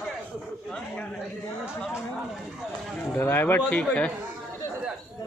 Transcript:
Driver ठीक है।